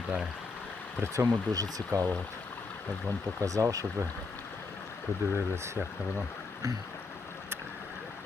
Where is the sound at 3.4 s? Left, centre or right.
Right.